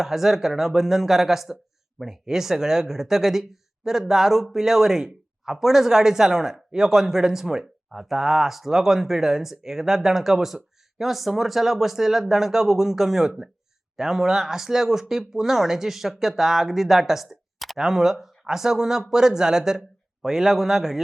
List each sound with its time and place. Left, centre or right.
0.0 s speech: centre